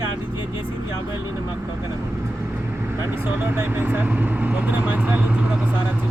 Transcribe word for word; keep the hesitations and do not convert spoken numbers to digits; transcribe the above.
RTGS చేసి యాభై వేలు నిన్న మాకు టోకెన్ అమౌంట్ ఇచ్చారు. బండి సోల్డ్ అవుట్ అయిపోయింది సార్. పొద్దున మంచిర్యాల నుంచి కూడా ఒకసారి వచ్చి.